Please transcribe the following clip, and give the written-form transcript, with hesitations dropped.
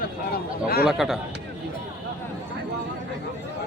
গোলা কাটা।